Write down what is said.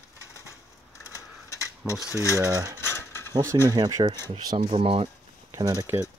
Mostly New Hampshire. There's some Vermont, Connecticut.